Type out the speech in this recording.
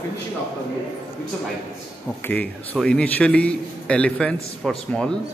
Finishing after it's like this. Okay, so initially elephants for small.